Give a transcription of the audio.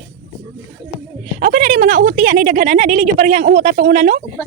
Aw kana di mga uhot tiya ni daghan ana, dili jud parehang uhot atong una, no?